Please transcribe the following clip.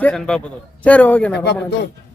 செண்பாபுதூர். சரி, ஓகேண்ணா, ரொம்ப நன்றி.